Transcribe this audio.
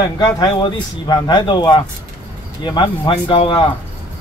人家睇我啲視頻睇到話，夜晚唔瞓覺啊。